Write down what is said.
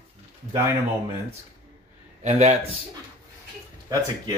Dynamo Minsk, and that's a gift.